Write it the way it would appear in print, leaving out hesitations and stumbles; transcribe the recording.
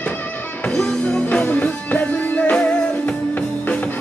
Wisdom from this desert land.